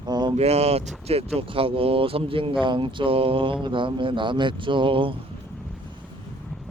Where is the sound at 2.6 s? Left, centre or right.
Right.